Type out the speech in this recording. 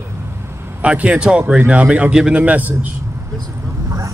I can't talk right now. I'm giving the message.